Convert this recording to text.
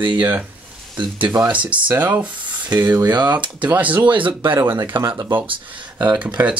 The device itself. Here we are. Devices always look better when they come out the box compared